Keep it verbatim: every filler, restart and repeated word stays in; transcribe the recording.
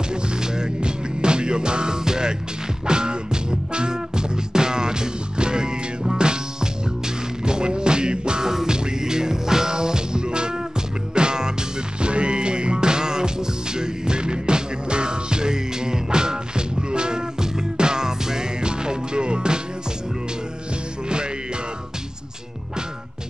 Black, the grill on the back, grill up, coming down in the Benz, going big with my friends. Hold up, coming down in the J, down J, man, they looking at J. Hold up, coming down, man. Hold up, hold up, slab.